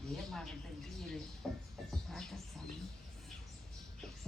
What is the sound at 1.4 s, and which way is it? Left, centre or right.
Music, centre.